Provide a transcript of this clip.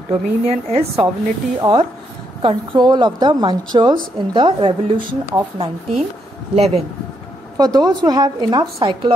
Dominion is sovereignty or control of the Manchus in the Revolution of 1911. For those who have enough